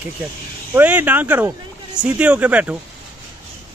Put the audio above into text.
क्या? ओए ना करो, सीधे होके बैठो।